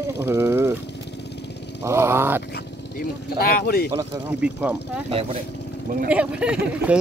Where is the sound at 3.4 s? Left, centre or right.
Left.